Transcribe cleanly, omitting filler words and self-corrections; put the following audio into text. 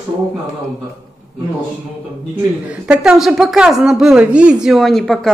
Что окна, она вот, да, на толщину, там ничего не написано. Так там же показано было видео, они показывали.